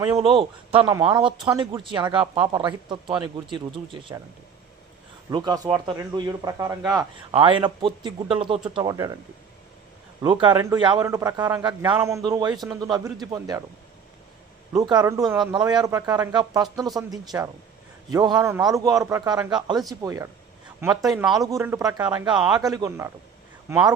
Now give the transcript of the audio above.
సమయంలో తన మానవత్వాన్ని గురించి అనగా పాపరహితత్వాన్ని గురించి రుజువు చేశాడండి. లూకా సువార్త 2:7 ప్రకారంగా ఆయన పొత్తి గుడ్డలతో చుట్టబడ్డాడండి. లూకా 2:52 ప్రకారంగా జ్ఞానమందును వయసునందును అభివృద్ధి పొందాడు. లూకా 2:46 ప్రకారంగా ప్రశ్నలు సంధించారు. యోహాను 4:6 ప్రకారంగా అలసిపోయాడు. మత్తయి 4:2 ప్రకారంగా ఆకలిగొన్నాడు.